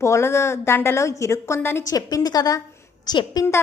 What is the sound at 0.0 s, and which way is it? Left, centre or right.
A woman's voice, left.